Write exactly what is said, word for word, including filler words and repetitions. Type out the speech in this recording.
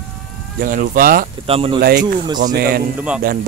Jangan lupa kita menuju like, Masjid Agung Demak. komen, Dan.